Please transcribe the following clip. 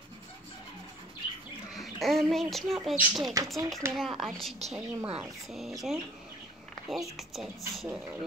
Մենք հիմա պետք է գծենք նրա աչքերի մազերը։ Ես գծեցի։